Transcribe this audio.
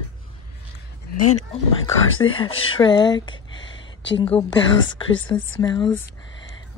And then, oh my gosh, they have Shrek, Jingle Bells, Christmas Smells.